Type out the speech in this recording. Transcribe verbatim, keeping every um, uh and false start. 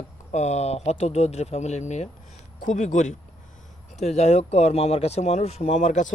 আহ, হতদরিদ্র ফ্যামিলির মেয়ে, খুবই গরিব। তো যাই হোক, ওর মামার কাছে মানুষ, মামার কাছে।